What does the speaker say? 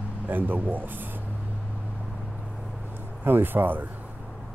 and the Wolf. Heavenly Father,